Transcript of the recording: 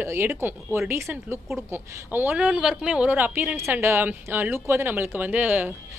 எடுக்கும், ஒரு decent look கொடுக்கும். ஒன்று ஒன்று ஒர்க்குமே ஒரு ஒரு appearance and look வந்து நம்மளுக்கு வந்து.